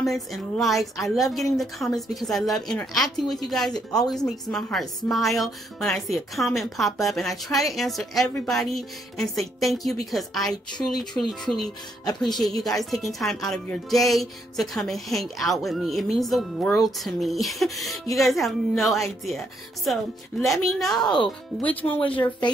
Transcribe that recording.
Comments and likes. I love getting the comments because I love interacting with you guys. It always makes my heart smile when I see a comment pop up, and I try to answer everybody and say thank you because I truly, truly, truly appreciate you guys taking time out of your day to come and hang out with me. It means the world to me. You guys have no idea. So let me know which one was your favorite.